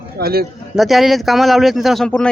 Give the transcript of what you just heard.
आले. दाते आलेले आहेत, कामाला लावले आहेत मित्रांनो संपूर्ण.